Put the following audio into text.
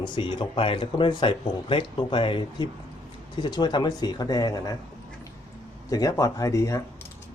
สีลงไป แล้วก็ไม่ได้ใส่ผงเพล็กลงไปที่จะช่วยทำให้สีเขาแดงอะนะ อย่างเงี้ยปลอดภัยดีฮะ